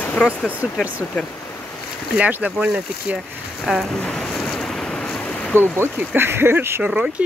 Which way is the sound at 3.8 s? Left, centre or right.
Centre.